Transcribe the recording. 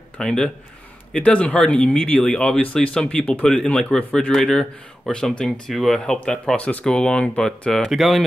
Kinda. It doesn't harden immediately, obviously. Some people put it in like a refrigerator or something to help that process go along, but the gallium